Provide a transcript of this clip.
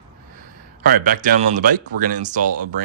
All right, back down on the bike, we're gonna install a brand